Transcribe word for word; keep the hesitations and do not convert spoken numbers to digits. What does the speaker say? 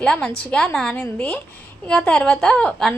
ఇలా మంచిగా నానింది. ఇక తర్వాత.